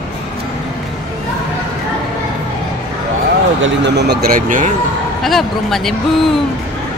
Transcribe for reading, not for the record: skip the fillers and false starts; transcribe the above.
Wow, galing naman mag-drive niya. Aga, broom man din. Boom!